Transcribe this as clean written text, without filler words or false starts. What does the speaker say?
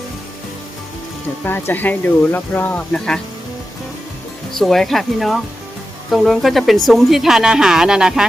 เดี๋ยวป้าจะให้ดูรอบๆนะคะ สวยค่ะพี่น้อง ตรงนู้นก็จะเป็นซุ้มที่ทานอาหารนะคะ